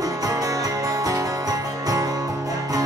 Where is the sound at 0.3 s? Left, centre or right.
Right.